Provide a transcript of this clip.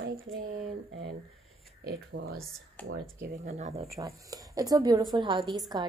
Migraine, and it was worth giving another try. It's so beautiful how these card